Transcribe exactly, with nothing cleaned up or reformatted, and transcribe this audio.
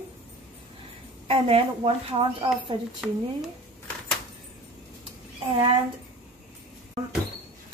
And then one pound of fettuccine. And um,